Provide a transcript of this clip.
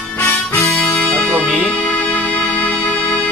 Altro Mi.